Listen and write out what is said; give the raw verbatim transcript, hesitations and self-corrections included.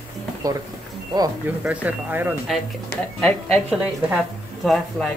For oh, you guys have iron. I, I, actually, we have to have like.